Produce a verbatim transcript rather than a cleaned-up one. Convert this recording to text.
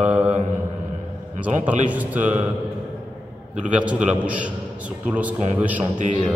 Euh, nous allons parler juste euh, de l'ouverture de la bouche, surtout lorsqu'on veut chanter.